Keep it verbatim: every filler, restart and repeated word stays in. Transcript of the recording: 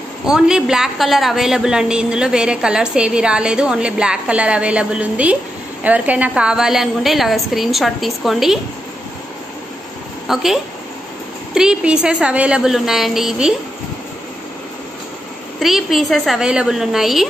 Only black colour available అండి. ఇందులో వేరే కలర్స్ ఏవి రాలేదు, only black colour available ఉంది. ఎవరికైనా కావాలి అనుకుంటే ఇలాగ స్క్రీన్ షాట్ తీసుకోండి. Okay, three pieces available ఉన్నాయండి. ఇవి three pieces available ఉన్నాయి.